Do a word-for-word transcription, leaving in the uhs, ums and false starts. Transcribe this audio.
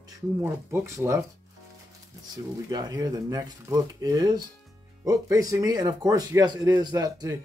Two more books left. Let's see what we got here. The next book is, oh, facing me. And of course, yes, it is that uh,